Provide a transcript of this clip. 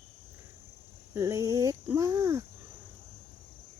เล็กมาก